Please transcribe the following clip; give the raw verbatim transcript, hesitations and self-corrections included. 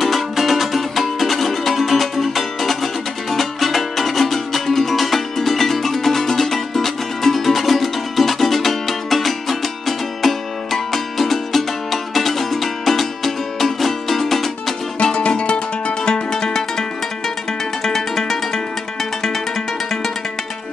(no speech)